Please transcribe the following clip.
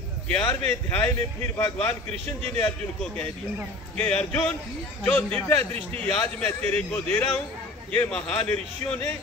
11वें अध्याय में फिर भगवान कृष्ण जी ने अर्जुन को कह दिया कि अर्जुन, जो दिव्य दृष्टि आज मैं तेरे को दे रहा हूँ, ये महान ऋषियों ने।